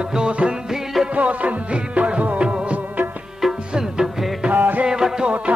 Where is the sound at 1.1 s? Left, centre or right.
Right.